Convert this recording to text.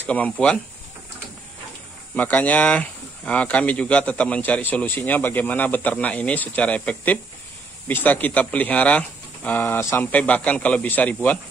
Kemampuan. Makanya kami juga tetap mencari solusinya bagaimana beternak ini secara efektif bisa kita pelihara sampai bahkan kalau bisa ribuan.